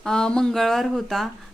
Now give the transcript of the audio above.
मंगळवार होता.